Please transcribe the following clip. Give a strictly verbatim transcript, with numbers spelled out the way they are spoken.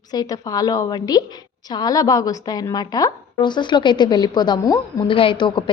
అయితే ఫాలో అవ్వండి, చాలా బాగా వస్తాయన్నమాట. ప్రాసెస్లోకి అయితే వెళ్ళిపోదాము. ముందుగా అయితే ఒక